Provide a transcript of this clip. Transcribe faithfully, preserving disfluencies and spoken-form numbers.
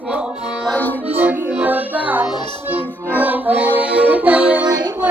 Ой, не біжи, вода, то швидко, гей, гей.